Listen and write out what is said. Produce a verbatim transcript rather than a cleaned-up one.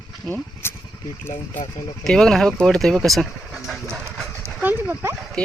हं? पीठ लावून टाकायला. ते बघ ना, हे बघ, पडतंय बघ कसं. कोणते पप्पा? ते.